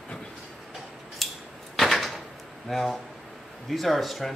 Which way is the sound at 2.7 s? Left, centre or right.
Centre.